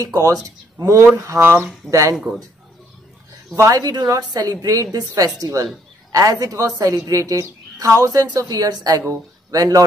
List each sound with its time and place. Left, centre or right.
0.0 s a woman's voice: right
3.7 s a woman's voice: right